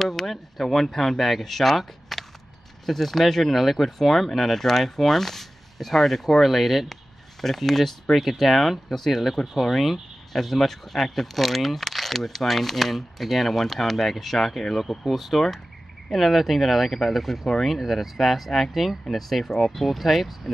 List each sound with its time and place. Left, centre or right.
0.0 s speech: centre